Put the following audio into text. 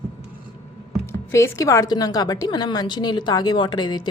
ఫేస్కి వాడుతున్నాం కాబట్టి మనం మంచినీళ్ళు తాగే వాటర్ ఏదైతే